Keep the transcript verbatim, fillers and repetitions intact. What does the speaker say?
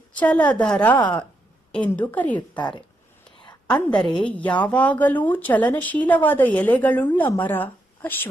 ಚಲಧರ ಎಂದು ಕರೆಯುತ್ತಾರೆ. ಅಂದರೆ ಯಾವಾಗಲೂ ಚಲನಶೀಲವಾದ ಎಲೆಗಳುಳ್ಳ ಮರ ಅಶ್ವತ್ಥ.